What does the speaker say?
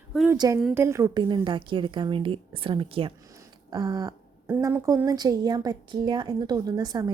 ഒരു gentle routine ഉണ്ടാക്കിയെടുക്കാൻ വേണ്ടി ശ്രമിക്കുക. നമുക്കൊന്നും ചെയ്യാൻ പറ്റില്ല എന്ന് തോന്നുന്ന സമയത്ത്.